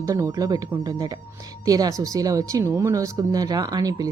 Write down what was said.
నోట్లో పెట్టుకుంటుందట. తీరా సుశీల వచ్చి నోము నోసుకుందాం రా అని.